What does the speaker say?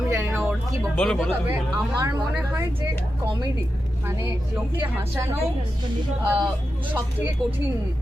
আমি জানি না ওর কি বক্তব্য, তবে আমার মনে হয় যে কমেডি মানে লোককে হাসানো সব থেকে কঠিন।